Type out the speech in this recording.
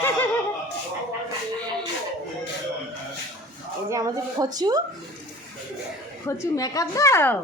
এই যে আমাদের ফচু, ফচু মেকআপ দাও।